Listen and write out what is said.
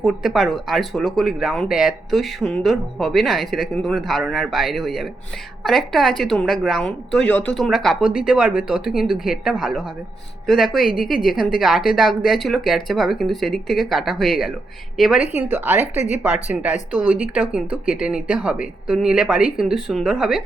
করতে পারো আর 16 কলি গ্রাউন্ডটা এত সুন্দর হবে না, সেটা কিন্তু তোমরা ধারণার বাইরে হয়ে যাবে। আর একটা আছে তোমরা গ্রাউন্ড, তো যত তোমরা কাপড় দিতে পারবে তত কিন্তু ঘেরটা ভালো হবে। তো দেখো এইদিকে যেখান থেকে আটে দাগ দেওয়া ছিল ক্যারচাভাবে কিন্তু সেদিক থেকে কাটা হয়ে গেল। এবারে কিন্তু আরেকটা যে পার্সেন্টটা আছে তো ওই দিকটাও কিন্তু কেটে নিতে হবে। তো নিলে পারেই কিন্তু সুন্দর হবে।